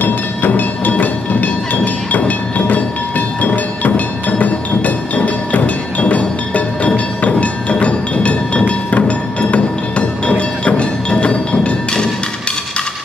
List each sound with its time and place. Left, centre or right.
0.0 s a sound: left
2.1 s train: left
7.2 s music: left